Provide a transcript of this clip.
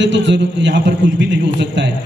तो जरूर यहाँ पर कुछ भी नहीं हो सकता है।